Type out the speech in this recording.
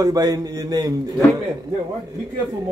You by your name. Damien, yeah, what? Be careful.